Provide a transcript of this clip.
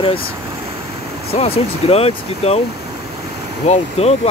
São açudes grandes que estão voltando.